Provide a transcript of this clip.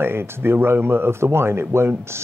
The aroma of the wine. It won't